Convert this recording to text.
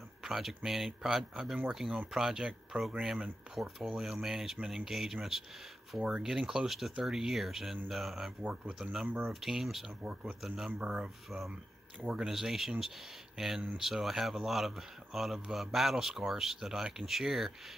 I've been working on project, program, and portfolio management engagements for getting close to 30 years, and I've worked with a number of teams. I've worked with a number of organizations, and so I have a lot of battle scars that I can share.